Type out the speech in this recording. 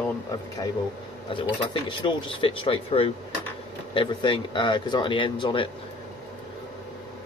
On over the cable as it was. I think it should all just fit straight through everything, because there aren't any ends on it.